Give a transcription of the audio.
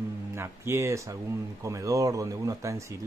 pieza, algún comedor donde uno está en silencio.